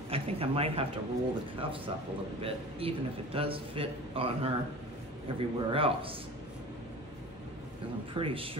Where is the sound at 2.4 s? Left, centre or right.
Centre.